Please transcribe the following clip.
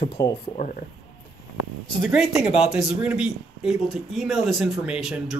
To pull for her. So the great thing about this is we're going to be able to email this information